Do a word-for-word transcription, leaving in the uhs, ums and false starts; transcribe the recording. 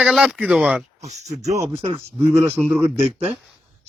টাকা লাভ কি তোমার? আশ্চর্য, অফিসার দুই বেলা সুন্দর করে দেখতে।